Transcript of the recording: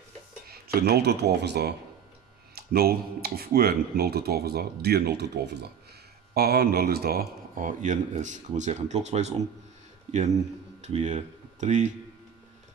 So 0 tot 12 is daar. 0 of O 0 tot 12 is daar, D 0 tot 12 is daar. A 0 is daar, A1 is, kom ons sê gaan klokswys om, 1, 2, 3.